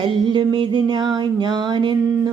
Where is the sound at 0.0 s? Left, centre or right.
Centre.